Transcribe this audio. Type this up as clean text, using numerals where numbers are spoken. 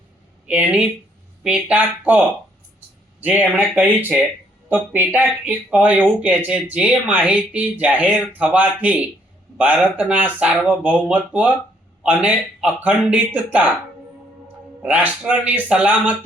એની પેટા ક જે એમણે કહી છે, તો પેટા ક એવું કહે છે, જે માહિતી જાહેર થવાથી ભારતના સાર્વભૌમત્વ અને અખંડિતતા, રાષ્ટ્રની સલામતી.